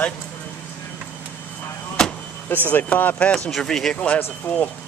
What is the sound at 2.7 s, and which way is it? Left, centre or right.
Speech, left.